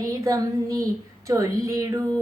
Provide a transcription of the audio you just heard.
നീ ചൊല്ലിടൂ.